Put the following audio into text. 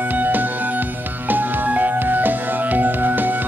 (no speech)